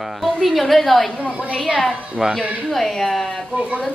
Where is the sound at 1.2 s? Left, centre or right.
Right.